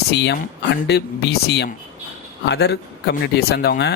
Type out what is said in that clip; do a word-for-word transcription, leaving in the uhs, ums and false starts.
C M and B C M other கம்யூனிட்டியை சேர்ந்தவங்க.